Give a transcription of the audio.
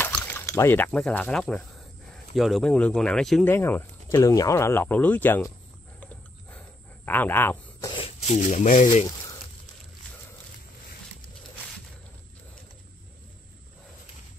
Bởi vì đặt mấy cái là cái lóc nè, vô được mấy con lươn con nào nó xứng đáng không à. Cái lươn nhỏ là lọt lỗ lưới chân. Đã không, đã không? Nhìn là mê liền.